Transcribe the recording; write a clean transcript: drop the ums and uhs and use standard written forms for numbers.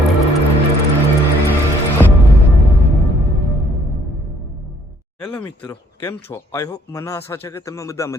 Hello મિત્રો, કેમ છો? I hope, મને આશા છે કે તમે બધા.